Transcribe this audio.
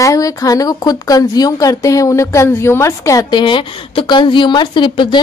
हुए खाने को खुद कंज्यूम करते हैं उन्हें कंज्यूमर्स कहते हैं। तो कंज्यूमर्स रिप्रेजेंट।